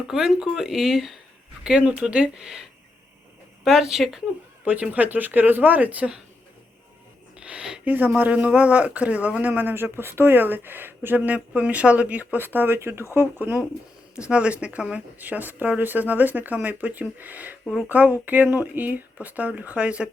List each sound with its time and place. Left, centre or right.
0.1 s speech: centre
3.6 s speech: centre
4.6 s speech: centre
7.3 s a sound: centre
8.2 s speech: centre